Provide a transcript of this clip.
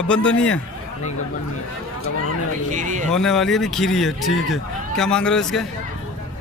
गब्बन तो नहीं है? नहीं, गब्बन नहीं है, गब्बन होने वाली है। होने वाली है, अभी खीरी है। ठीक है, क्या मांग रहे हो इसके?